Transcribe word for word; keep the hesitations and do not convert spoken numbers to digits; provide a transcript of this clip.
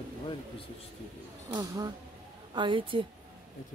Два или пятьдесят четыре. Ага. А эти?